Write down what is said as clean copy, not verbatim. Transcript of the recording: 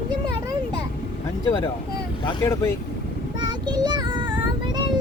മരമുണ്ട്. 5 മരോ? ബാക്കി എവിടെ പോയി? ബാക്കിയെല്ലാം അവിടെ.